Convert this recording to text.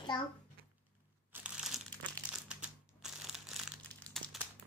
No.